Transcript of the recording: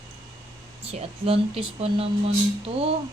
Si Atlantis pa naman to.